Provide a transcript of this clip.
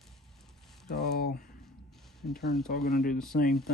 It's all, in turn, it's all going to do the same thing.